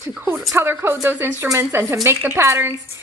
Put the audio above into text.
To color code those instruments and to make the patterns.